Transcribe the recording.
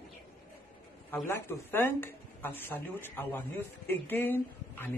I would like to thank and salute our news again and.